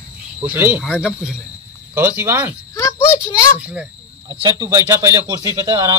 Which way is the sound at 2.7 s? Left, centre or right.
Centre.